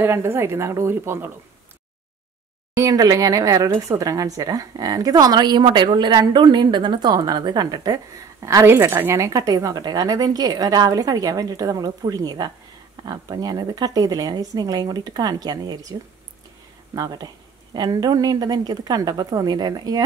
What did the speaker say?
രണ്ട് സൈഡിൽ നിന്ന് അങ്ങോട്ട് ഊരി പോന്നോളൂ. ഇനി ഉണ്ടല്ലോ, ഞാൻ വേറൊരു സൂത്രം കാണിച്ചു തരാം. എനിക്ക് തോന്നണം ഈ മുട്ടയുടെ ഉള്ളിൽ രണ്ട് ഉണ്ണി ഉണ്ടെന്നാണ് തോന്നണത് കണ്ടിട്ട്. അറിയില്ല കേട്ടോ, ഞാൻ കട്ട് ചെയ്ത് നോക്കട്ടെ. കാരണം ഇതെനിക്ക് രാവിലെ കഴിക്കാൻ വേണ്ടിയിട്ട് നമ്മൾ പുഴുങ്ങിയതാണ്. അപ്പം ഞാനത് കട്ട് ചെയ്തില്ല, ഞാൻ വിചാരിച്ചു നിങ്ങളെയും കൂടിയിട്ട് കാണിക്കാമെന്ന് വിചാരിച്ചു. നോക്കട്ടെ, രണ്ട് ഉണ്ണി ഉണ്ടെന്ന് എനിക്കത് കണ്ടപ്പോൾ തോന്നിയിട്ടുണ്ടായിരുന്നു. ഈ